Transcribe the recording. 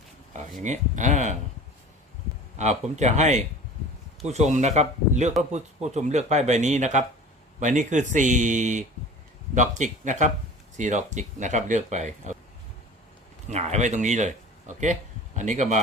อย่างนี้ ผมจะให้ ผู้ชมนะครับ เลือกผู้ชมเลือกไพ่ใบนี้นะครับใบนี้คือ4ดอกจิกนะครับ4ดอกจิกนะครับ เลือกไปเอา หงายไว้ตรงนี้เลยโอเค อันนี้ก็มา